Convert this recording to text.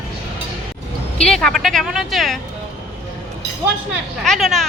কিরে, খাবারটা কেমন হচ্ছে? হ্যাঁ ডোনা।